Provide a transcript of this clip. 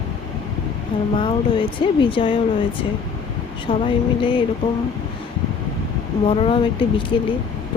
আর মাও রয়েছে, বিজয়ও রয়েছে। সবাই মিলে এরকম মনোরম একটি বিকেলে।